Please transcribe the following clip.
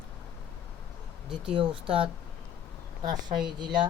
দ্বিতীয় উস্তাদ রাজশাহী জেলা।